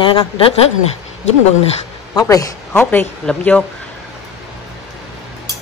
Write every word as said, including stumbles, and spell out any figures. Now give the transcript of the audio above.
Con rớt rớt nè, dính quần nè, móc đi, hốt đi, lụm vô.